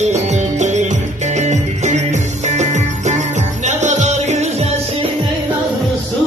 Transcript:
Ne kadar güzelsin ey nazlısın.